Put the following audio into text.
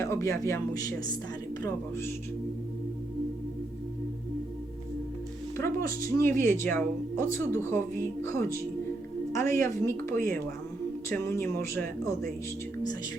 Objawia mu się stary proboszcz. Proboszcz nie wiedział, o co duchowi chodzi, ale ja w mig pojęłam, czemu nie może odejść w zaświaty.